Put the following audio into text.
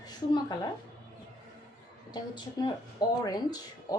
Surma colour, এটা হচ্ছে আপনার অরেঞ্জ।